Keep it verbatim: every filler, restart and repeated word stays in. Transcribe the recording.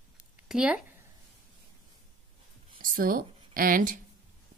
Clear? So and.